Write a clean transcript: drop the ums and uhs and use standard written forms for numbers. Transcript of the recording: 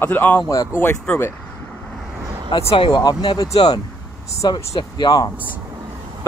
I did arm work all the way through it. I tell you what, I've never done so much stuff for the arms.